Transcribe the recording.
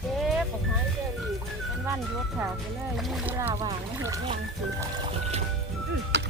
เก็บบักหอยเชอรี่มื้อนี้เป็นวันหยุดค่ะก็เลยมีเวลาว่างมาเฮ็ดแนวสิ